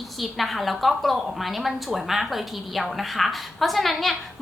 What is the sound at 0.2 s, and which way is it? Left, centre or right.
A woman's voice, centre.